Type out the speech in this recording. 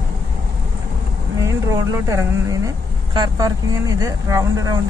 Main റോഡിലോട്ട് ഇറങ്ങുന്നതിന് car പാർക്കിങ്ങിന് ഇത് റൗണ്ട് റൗണ്ട്.